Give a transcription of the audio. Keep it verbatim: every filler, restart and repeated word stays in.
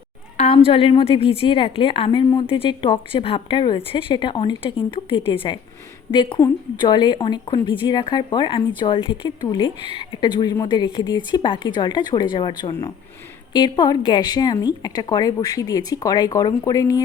আম জলের মধ্যে ভিজিয়ে রাখলে আমের মধ্যে যে টক যে ভাবটা রয়েছে সেটা অনেকটা কিন্তু কেটে যায়। দেখুন, জলে অনেকক্ষণ ভিজিয়ে রাখার পর আমি জল থেকে তুলে একটা ঝুড়ির মধ্যে রেখে দিয়েছি বাকি জলটা ঝরে যাওয়ার জন্য। এরপর গ্যাসে আমি একটা কড়াই বসিয়ে দিয়েছি। কড়াই গরম করে নিয়ে।